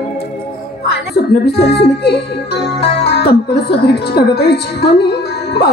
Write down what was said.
ସ୍ୱପ୍ନ ବିଷୟରେ ଶୁଣିକି ତମକୁ ସତରେ କିଛି କହିବା ପାଇଁ ଇଚ୍ଛା ହଉନି।